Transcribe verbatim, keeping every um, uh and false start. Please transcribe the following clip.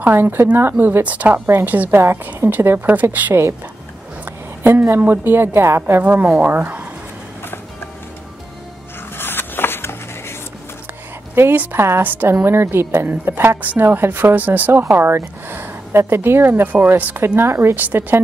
Pine could not move its top branches back into their perfect shape. In them would be a gap evermore. Days passed and winter deepened. The packed snow had frozen so hard that the deer in the forest could not reach the tender